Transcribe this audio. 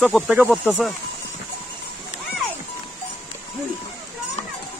কোত্থেকে পড়তেছে?